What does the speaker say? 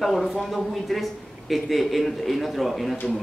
Pago los fondos buitres en otro momento.